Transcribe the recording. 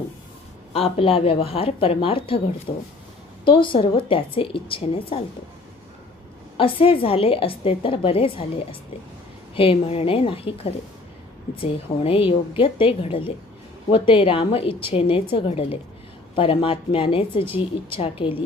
आपला व्यवहार परमार्थ घडतो तो सर्व त्याचे इच्छेने चालतो. असे झाले असते तर बरे झाले असते हे म्हणणे नाही खरे. जे होणे योग्य ते घडले व ते राम इच्छेनेच घडले. परमात्म्यानेच जी इच्छा केली.